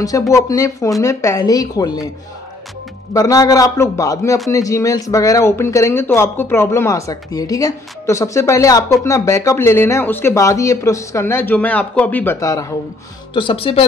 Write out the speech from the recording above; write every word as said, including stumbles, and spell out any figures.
है वो अपने फ़ोन में पहले ही खोल लें, वरना अगर आप लोग बाद में अपने जीमेल्स वगैरह ओपन करेंगे तो आपको प्रॉब्लम आ सकती है। ठीक है, तो सबसे पहले आपको अपना बैकअप ले लेना है, उसके बाद ही ये प्रोसेस करना है जो मैं आपको अभी बता रहा हूँ। तो सबसे पहले।